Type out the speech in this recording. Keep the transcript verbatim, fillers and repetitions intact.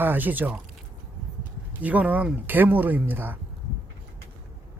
아시죠? 이거는 개무루입니다.